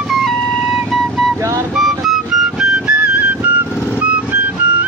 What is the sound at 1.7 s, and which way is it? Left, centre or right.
Music, centre.